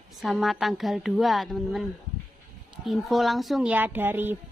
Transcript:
Sama tanggal 2 teman-teman. Info langsung ya dari